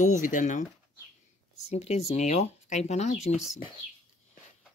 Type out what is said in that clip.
Dúvida, não. Simplesinho aí, ó. Ficar empanadinho assim.